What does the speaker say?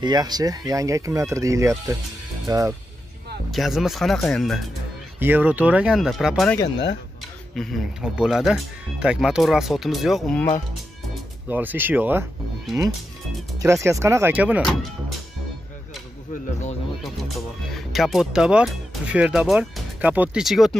Yaxshi, yangi akkumulyator deyilyapti. Gazimiz qanaqa endi? Yevro 4 ekanda, propan ekanda. Xo'p bo'ladi. Tak, motor расход imiz yo'q, umuman xudo xohlasa ishi yo'q, a? Kraskasi qanaqa aka buni? Buferlarda ozgina kapotda bor. Kapotda bor, buferda bor. Kapotni ichiga o'tma.